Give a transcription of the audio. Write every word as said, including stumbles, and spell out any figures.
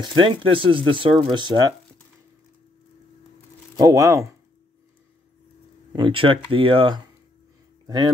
I think this is the service set. Oh, wow. Let me check the uh, hand.